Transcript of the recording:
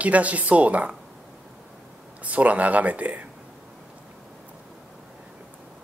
き出しそうな空眺めて。